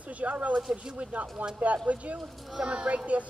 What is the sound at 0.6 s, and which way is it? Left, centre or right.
Speech, centre.